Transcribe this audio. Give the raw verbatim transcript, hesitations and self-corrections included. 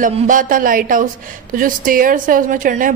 लंबा था light house, तो जो स्टेयर्स है उसमें चढ़ने।